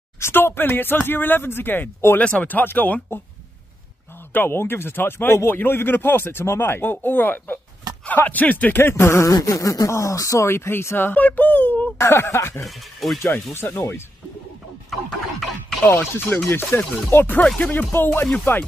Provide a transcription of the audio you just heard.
Stop, Billy, it's those year 11s again. Oh, let's have a touch, go on. Oh. Go on, give us a touch, mate. Oh, what, you're not even going to pass it to my mate? Well, all right, but... Ha, cheers, dickhead. Oh, sorry, Peter. My ball! Oi, James, what's that noise? Oh, it's just a little year 7. Oh, prick, give me your ball and your vape.